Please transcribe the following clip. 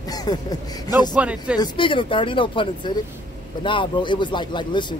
No pun intended. And speaking of 30, no pun intended. But nah, bro, it was like listen.